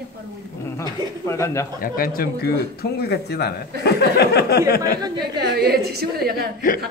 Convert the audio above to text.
바르고 있는. 빨간 약. 약간 좀 그 통구이 같진 않아요? 빨간 약. 그러니까 예, 드시면 약간.